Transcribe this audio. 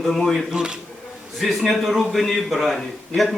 Домой идут. Здесь нету ругани и брани, нет.